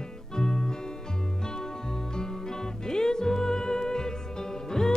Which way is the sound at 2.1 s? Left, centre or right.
Centre.